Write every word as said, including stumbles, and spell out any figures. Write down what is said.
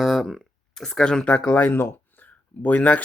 скажімо так, лайно. Бо інакше.